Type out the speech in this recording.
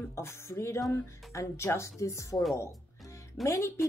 Of freedom and justice for all. Many people.